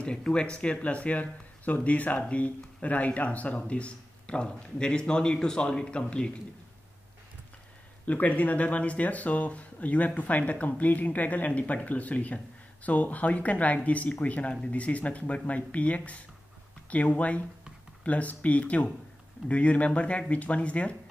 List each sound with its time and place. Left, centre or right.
0.0 s speech: centre
8.0 s speech: left